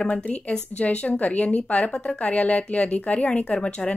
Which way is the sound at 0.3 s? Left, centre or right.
Left.